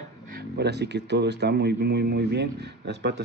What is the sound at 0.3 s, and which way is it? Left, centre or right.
Speech, right.